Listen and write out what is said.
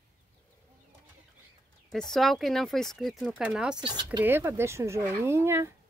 Pessoal, quem não for inscrito no canal, se inscreva, deixa um joinha.